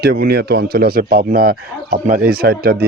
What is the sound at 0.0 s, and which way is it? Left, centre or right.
A man's voice, right.